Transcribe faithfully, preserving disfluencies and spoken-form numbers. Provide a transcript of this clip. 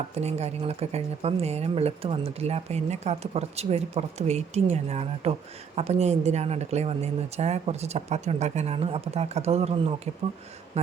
പ്രാർത്ഥനയും കാര്യങ്ങളൊക്കെ കഴിഞ്ഞപ്പം നേരം വെളുത്ത് വന്നിട്ടില്ല. അപ്പോൾ എന്നെ കാത്ത് കുറച്ച് പേര് പുറത്ത് വെയിറ്റിംഗ് തന്നെയാണ് കേട്ടോ. അപ്പം ഞാൻ എന്തിനാണ് അടുക്കളയിൽ വന്നതെന്ന് വെച്ചാൽ കുറച്ച് ചപ്പാത്തി ഉണ്ടാക്കാനാണ്. അപ്പോൾ ആ കതക് തുറന്ന് നോക്കിയപ്പോൾ.